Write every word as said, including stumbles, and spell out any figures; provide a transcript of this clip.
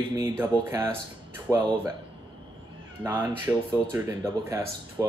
Me double cask twelve non-chill filtered and double cask twelve.